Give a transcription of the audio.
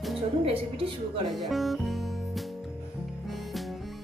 চলুন রেসিপিটি শুরু করা যাক।